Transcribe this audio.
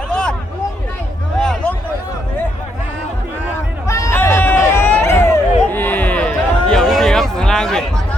นี่เกี่ยวพี่ครับข้างล่างพี่